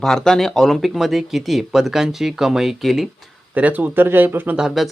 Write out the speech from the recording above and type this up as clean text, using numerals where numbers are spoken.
भारताने ऑलिम्पिकमध्ये किती पदकांची कमाई केली? तर याचं उत्तर जे आहे प्रश्न 10व्याचं.